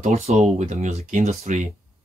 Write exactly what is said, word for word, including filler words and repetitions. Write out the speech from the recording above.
Also with the music industry.